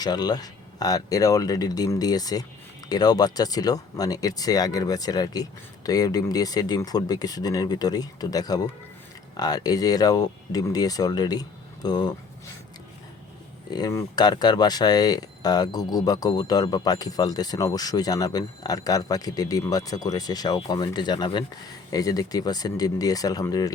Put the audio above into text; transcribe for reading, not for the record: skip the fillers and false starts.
ইনশাআল্লাহ। আর এরা অলরেডি ডিম দিয়েছে, এরাও বাচ্চা ছিল, মানে এর চেয়ে আগের ব্যাচের আর কি। তো এর ডিম দিয়েছে, ডিম ফুটবে কিছুদিনের ভিতরেই, তো দেখাবো। আর এই যে এরাও ডিম দিয়েছে অলরেডি। তো কার কার বাসায় ঘুঘু বা কবুতর বা পাখি পালতেছেন অবশ্যই জানাবেন। আর কার পাখিতে ডিম বাচ্চা করেছে সেটাও কমেন্টে জানাবেন। এই যে দেখতেই পাচ্ছেন ডিম দিয়েছে আলহামদুলিল্লাহ।